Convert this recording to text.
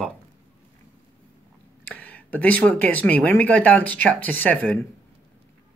But this what gets me. When we go down to chapter 7,